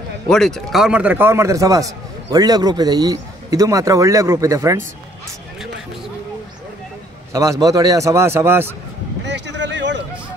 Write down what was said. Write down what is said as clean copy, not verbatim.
ಓಡಿ ಕವರ್ ಮಾಡ್ತಾರೆ, ಕವರ್ ಮಾಡ್ತಾರೆ. ಸಬಾಸ್, ಒಳ್ಳೆ ಗ್ರೂಪ್ ಇದೆ ಇದು ಮಾತ್ರ ಒಳ್ಳೆ ಗ್ರೂಪ್ ಇದೆ ಫ್ರೆಂಡ್ಸ್. ಸಬಾಸ್, ಬಹುತ್ ಒಡೆಯ, ಸಬಾಸ್ ಸಬಾಸ್.